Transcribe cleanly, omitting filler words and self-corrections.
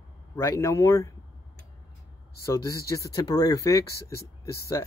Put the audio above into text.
right no more. So this is just a temporary fix. It's